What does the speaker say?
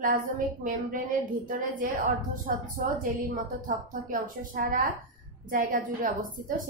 প্লাজমিক মেমব্রেনের ভিতরে যে অর্ধস্বচ্ছ জেলির মতো থকথকে অংশ সারা জায়গা জুড়ে অবস্থিত,